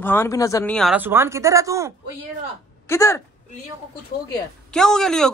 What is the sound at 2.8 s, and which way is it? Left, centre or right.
Speech, centre.